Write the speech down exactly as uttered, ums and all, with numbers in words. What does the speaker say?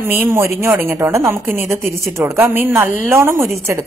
മീൻ മൊരിഞ്ഞു തുടങ്ങിയിട്ടുണ്ട്. നമുക്കിനി ഇത് തിരിച്ചിട്ട് കൊടുക്കാം. മീൻ നല്ലോണം മുരിച്ചെടുക്കാം.